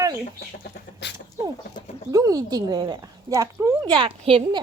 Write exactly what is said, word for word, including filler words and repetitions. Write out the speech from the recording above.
น ยุ่งจริงๆเลยเนี่ยอยากรู้อยากเห็นเนี่ย